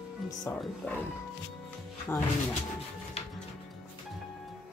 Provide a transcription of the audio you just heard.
I'm sorry, buddy. I know.